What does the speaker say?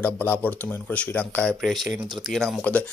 ගොඩක් බලාපොරොත්තු වෙනකොට ශ්‍රී ලංකාවේ ප්‍රේක්ෂකයින් අතර තියෙනවා. මොකද